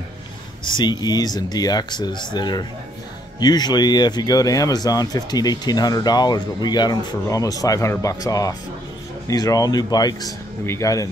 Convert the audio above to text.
CEs and DXs that are usually, if you go to Amazon, $1,500, $1,800, but we got them for almost 500 bucks off. These are all new bikes that we got in.